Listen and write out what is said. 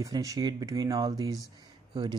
Differentiate between all these.